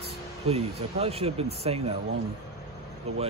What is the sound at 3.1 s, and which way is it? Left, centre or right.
Speech, centre.